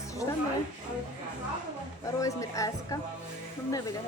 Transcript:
Штани. Розмір S. Ну, не вилягає.